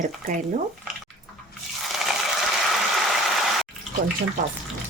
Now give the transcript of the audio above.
మిరపకాయలు, కొంచెం పసుపు.